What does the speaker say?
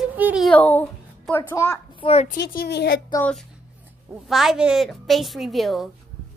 Video for TTV hit those 5 face reveal.